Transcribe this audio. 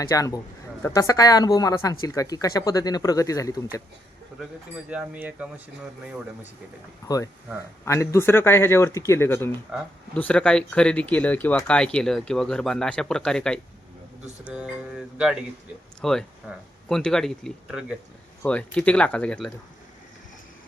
अनुभव, तर तसा काय अनुभव मला सांगशील का की कशा पद्धतीने प्रगती झाली तुमच्यात? प्रगती म्हणजे आम्ही एका मशीनवर एवढ्या म्हशी केल्या. होय. हा. आणि दुसरं काय ह्याच्यावरती केलं का तुम्ही? आ? दुसरं काय खरेदी केलं किंवा काय केलं किंवा घर बांधलं अशा प्रकारे काय? दुसरं गाडी घेतली. होय. हा. कोणती गाडी घेतली? ट्रक घेतला. होय. किती लाखाचा घेतला तो?